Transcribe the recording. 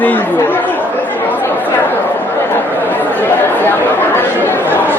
Değil diyorlar.